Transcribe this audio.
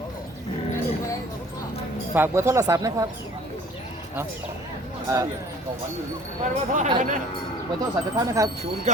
ฝากเบอร์โทรศัพท์นะครับ เอา เบอร์โทรศัพท์จะเข้านะครับ